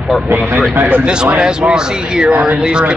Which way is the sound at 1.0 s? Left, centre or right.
Centre.